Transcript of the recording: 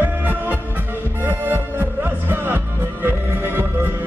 Y que le da una rasca, me quede con